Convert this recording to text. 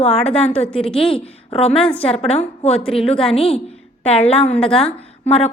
ఆడదాంతో తిరిగి రొమాన్స్ జరపడం ఓ థ్రిల్లు గాని పెళ్ళాం ఉండగా మరొక.